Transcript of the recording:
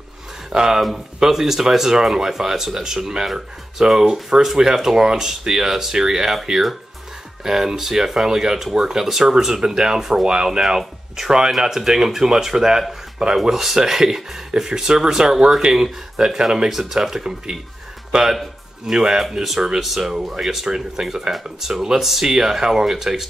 Both these devices are on Wi-Fi, so that shouldn't matter. So first we have to launch the Siri app here. And see, I finally got it to work. Now the servers have been down for a while now. Try not to ding them too much for that, but I will say if your servers aren't working, that kind of makes it tough to compete. But new app, new service, so I guess stranger things have happened. So let's see how long it takes.